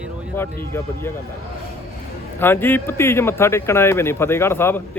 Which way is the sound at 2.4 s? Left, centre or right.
Centre.